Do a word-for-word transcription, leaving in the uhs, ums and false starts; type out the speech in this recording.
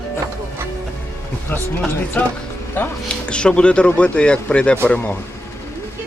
Раз можна і так. Що будете робити, як прийде перемога?